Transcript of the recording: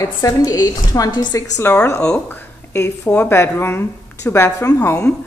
It's 7826 Laurel Oak, a 4-bedroom, 2-bathroom home.